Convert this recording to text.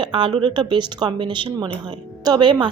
আলুর একটা best combination মনে হয়। তবে।